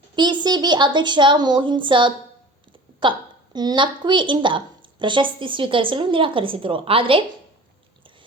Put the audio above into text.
PCB ಅಧ್ಯಕ್ಷ ಮೊಹ್ಸಿನ್ ನಖ್ವಿಯಿಂದ ಪ್ರಶಸ್ತಿ ಸ್ವೀಕರಿಸಲು ನಿರಾಕರಿಸಿದರು. ಆದರೆ.